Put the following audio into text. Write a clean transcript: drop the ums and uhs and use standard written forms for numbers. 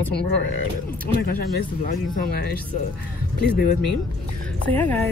Oh my gosh, I missed vlogging so much, so please be with me. So yeah, guys.